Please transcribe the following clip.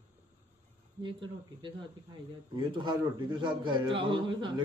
ये तो रोटी के साथ ही खाई जाती है। ये तो खैर रोटी के साथ खाई जाती है।